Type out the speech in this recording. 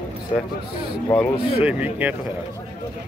Certo? Valor R$ 6.500.